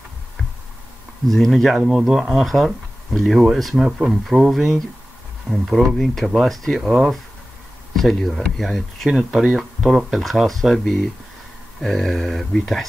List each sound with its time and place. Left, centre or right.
1.2 s speech: centre
1.8 s speech: centre
7.9 s speech: centre